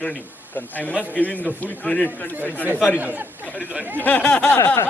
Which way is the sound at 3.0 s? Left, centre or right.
Right.